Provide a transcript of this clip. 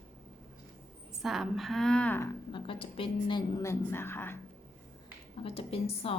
35แล้วก็จะเป็น 11 นะคะ แล้วก็จะเป็น